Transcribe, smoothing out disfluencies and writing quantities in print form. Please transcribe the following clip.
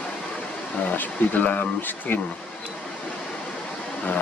Seperti dalam skrin.